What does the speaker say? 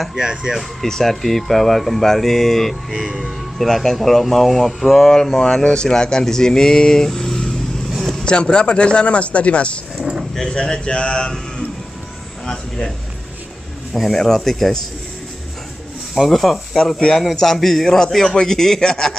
Ya, siap. Bisa dibawa kembali. Oke. Silakan kalau mau ngobrol, mau anu silakan di sini. Jam berapa dari sana, Mas, tadi, Mas? Dari sana jam 8.30. Wah, enek roti, guys. Monggo karo dianu cambi roti apa iki?